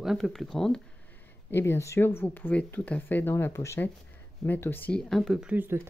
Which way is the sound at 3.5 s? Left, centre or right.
Left.